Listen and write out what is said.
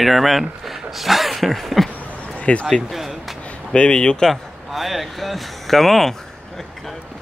Spider-Man. He's been. Baby, you can. I can. Come on.